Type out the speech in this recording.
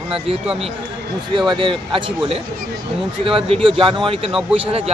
না, যেহেতু আমি মুর্শিদাবাদের আছি বলে। মুর্শিদাবাদ রেডিও জানুয়ারিতে 90 সালে।